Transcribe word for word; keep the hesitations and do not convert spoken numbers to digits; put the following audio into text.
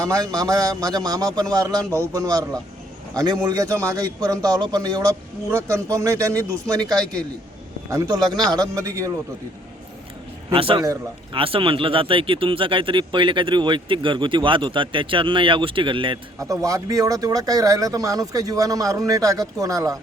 मामा मामा माझ्या मामा पण वारला आणि भाऊ पण वारला. आम्ही मुलग्याच्या मागे इथपर्यंत आलो, पण एवढा पुरं कन्फर्म नाही त्यांनी दुश्मनी काय केली. आम्ही तो लग्न हळदमध्ये गेलो होतो तिथे असं पिंपळनेरला. असं म्हटलं जात आहे की तुमचा काहीतरी पहिले काहीतरी वैयक्तिक घरगुती वाद होता, त्याच्यातनं या गोष्टी घडल्या आहेत. आता वाद बी एवढा तेवढा काही राहिला तर माणूस काही जीवानं मारून नाही टाकत कोणाला.